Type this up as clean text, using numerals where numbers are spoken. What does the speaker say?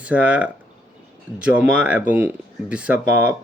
Visa জমা এবং visa পাওয়া।